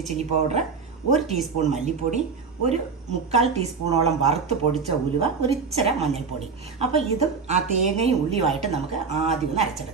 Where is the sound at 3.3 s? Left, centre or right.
Right.